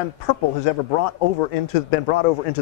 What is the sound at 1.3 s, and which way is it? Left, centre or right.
Speech, left.